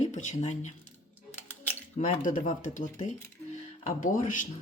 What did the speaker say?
Починання. Мед додавав теплоти, а борошно.